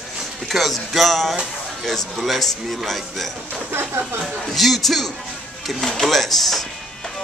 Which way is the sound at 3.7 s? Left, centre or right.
Right.